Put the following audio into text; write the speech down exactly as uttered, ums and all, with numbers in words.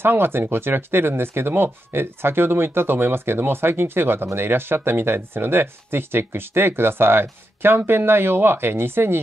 さんがつにこちら来てるんですけども、え、先ほども言ったと思いますけども、最近来てる方もね、いらっしゃったみたいですので、ぜひチェックしてください。キャンペーン内容は、え、にせんにじゅう